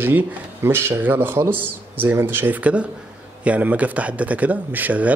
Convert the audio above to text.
مش شغالة خالص زي ما انت شايف كده، يعني لما اجي افتح ال data كده مش شغالة.